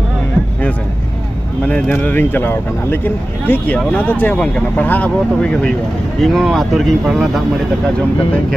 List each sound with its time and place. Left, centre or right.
1.7 s speech: left
4.4 s speech: centre
6.2 s speech: centre